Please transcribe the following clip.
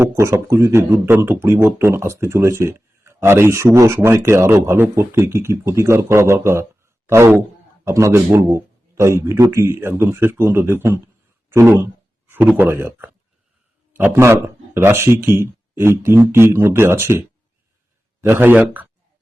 সবকিছুতে দুর্দান্ত পরিবর্তন আসতে চলেছে। আর এই শুভ সময়কে আরো ভালো করতে কি কি প্রতিকার করা দরকার তাও আপনাদের বলবো। তাই ভিডিওটি একদম শেষ পর্যন্ত দেখুন। চলুন শুরু করা যাক। আপনার রাশি কি এই তিনটির মধ্যে আছে? দেখা যাক।